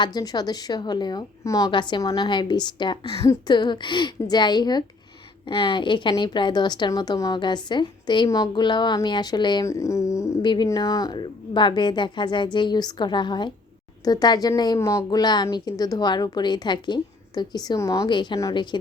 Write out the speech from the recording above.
5জন সদস্য হলেও মগ আছে মনে হয় 20টা। তো যাই হোক, এখানেই প্রায় 10টার মতো মগ আছে। তো এই মগগুলোও আমি আসলে বিভিন্নভাবে দেখা যায় যে ইউজ করা হয়, তো তার জন্য এই মগগুলো আমি কিন্তু ধোয়ার উপরেই থাকি। তো কিছু মগ এখানেও রেখে।